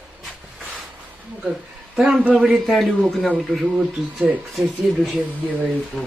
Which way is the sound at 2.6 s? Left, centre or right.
Centre.